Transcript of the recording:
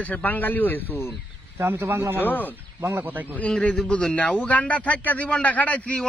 বাঙালি হয়েছুন। আমি তো বাংলা মানুষ, বাংলা কথাই কই, ইংরেজি বুঝুন না। উগান্ডা থাকা জীবনটা খাটাইছি।